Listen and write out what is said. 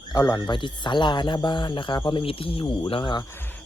เอาหล่อนไว้ที่ศาลาหน้าบ้านนะคะ เพราะไม่มีที่อยู่นะคะ